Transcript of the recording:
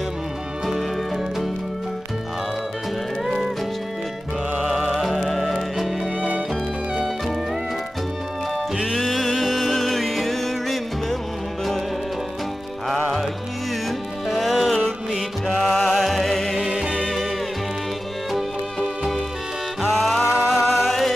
Our last goodbye? Do you remember how you held me tight? I